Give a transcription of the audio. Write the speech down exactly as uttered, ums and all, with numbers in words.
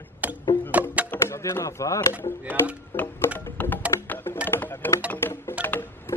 Is dat een A vijf? Ja.